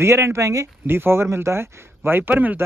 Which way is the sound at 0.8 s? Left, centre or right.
Right.